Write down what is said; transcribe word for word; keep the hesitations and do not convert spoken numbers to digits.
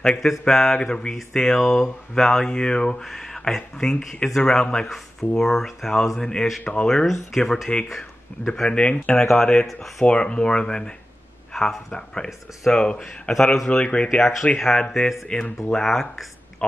Like this bag, the resale value, I think is around like four thousand-ish dollars, give or take, depending. And I got it for more than half of that price. So I thought it was really great. They actually had this in black.